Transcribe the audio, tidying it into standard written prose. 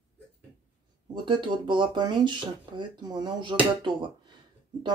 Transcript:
Вот эта вот была поменьше, поэтому она уже готова. Там